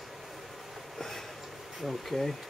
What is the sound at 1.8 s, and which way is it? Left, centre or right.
Speech, centre.